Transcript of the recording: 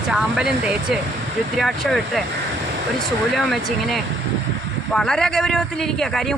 ചാമ്പലും തേച്ച് രുദ്രാക്ഷം ഇട്ട് ഒരു ശൂലവും വെച്ചിങ്ങനെ വളരെ ഗൗരവത്തിലിരിക്കുക. കാര്യം.